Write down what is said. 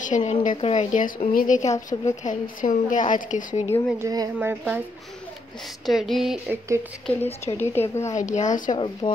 And decor ideas. उम्मीद है कि आप सब लोग खैरियत से होंगे। आज की इस वीडियो में जो है हमारे पास स्टडी किड्स के लिए study table ideas है और बहुत।